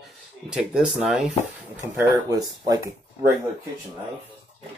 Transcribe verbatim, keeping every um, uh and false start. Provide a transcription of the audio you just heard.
You take this knife and compare it with like a regular kitchen knife.